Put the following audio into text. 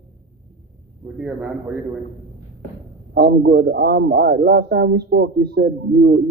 Good dear, man. How are you doing? I'm good. All right. Last time we spoke, you said you